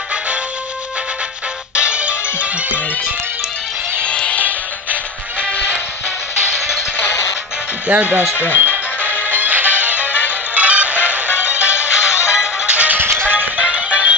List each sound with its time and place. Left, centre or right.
1.8 s music: right
4.0 s music: left
7.9 s speech: right
8.5 s music: right
12.9 s music: right
13.3 s music: right